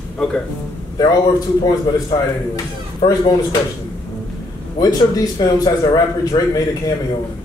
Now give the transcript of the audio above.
Okay. They're all worth 2 points, but it's tied anyway. So. First bonus question. Which of these films has the rapper Drake made a cameo in?